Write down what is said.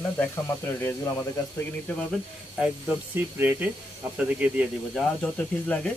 না, দেখা মাত্র ড্রেসগুলো আমাদের কাছ থেকে নিতে পারবেন, একদম চিপ রেটে আপনাদেরকে দিয়ে দিব। যা যত পিস লাগে।